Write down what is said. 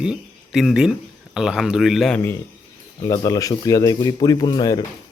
3 দিন। আলহামদুলিল্লাহ, আমি আল্লাহ তাআলা শুকরিয়া আদায় করি। পরিপূর্ণ এর।